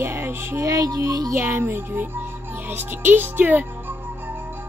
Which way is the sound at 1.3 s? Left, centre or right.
Right.